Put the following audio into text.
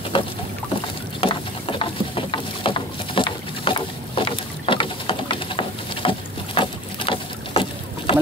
(no speech)